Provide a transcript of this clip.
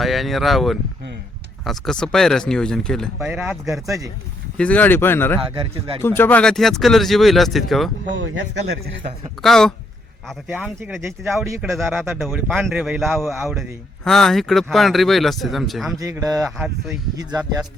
आणि रावण. आज कसं पायऱ्यास नियोजन केलं? पायरा आज घरचाच आहे. हीच गाडी पाहणार आहे? हा, घरचीच गाडी. तुमच्या भागात ह्याच कलरची बैल असतात का हो? हो, ह्याच कलरचे असतात. का हो? आता ते आमच्या इकडे ज्याची त्याची आवडी, इकडे जरा आता ढवळी पांढरे बैल आवडते. हा, इकडं पांढरी बैल असतात आमच्या इकडे. आमच्या इकडं हीच जात जास्त.